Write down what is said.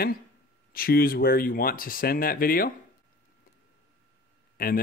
Choose where you want to send that video, and